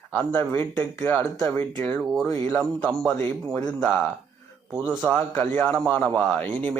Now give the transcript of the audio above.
அந்த வீட்டுக்கு அடுத்த வீட்டில் ஒரு இளம் தம்பதி இருந்தா. புதுசா கல்யாணமானவா. இனிமே.